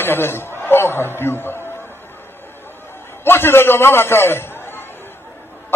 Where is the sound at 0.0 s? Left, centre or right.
Left.